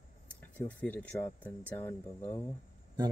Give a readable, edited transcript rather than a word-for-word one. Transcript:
Feel free to drop them down below. Not